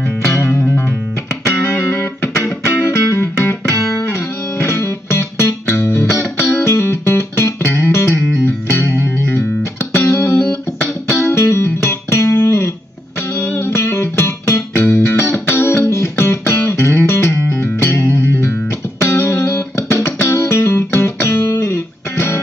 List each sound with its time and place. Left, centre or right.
0.2 s music: left
13.4 s music: left